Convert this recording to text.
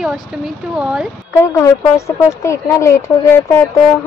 Ashtami to all. कल घर पहुँचते पहुँचते इतना लेट हो गया था तो।